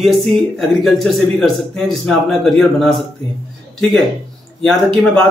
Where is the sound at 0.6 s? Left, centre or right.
Centre.